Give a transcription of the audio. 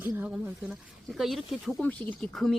하고만서나 그러니까 이렇게 조금씩 이렇게 금이.